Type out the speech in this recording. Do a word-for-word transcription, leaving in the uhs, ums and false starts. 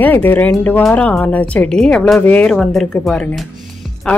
இது ரெண்டு வாரம் ஆன செடி, எவ்வளோ வேர் வந்திருக்கு பாருங்கள்.